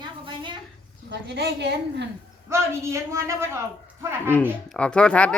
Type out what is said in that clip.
ยับเข้าไปแม่ ก็จะได้เห็นหั่น เว้าดีๆ ม่วนนะ มันออกโทรทัศน์ ออกโทรทัศน์